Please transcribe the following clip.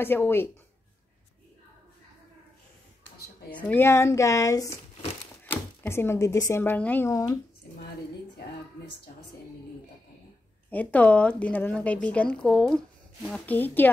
Siya uwi. Kasya kaya. So, yan guys. Kasi magdi-December ngayon. Si Marilyn, si Agnes, tsaka si Emilita pala. Ito, dinala ng kaibigan ko. Mga cake.